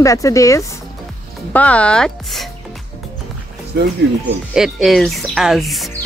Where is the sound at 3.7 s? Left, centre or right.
Right.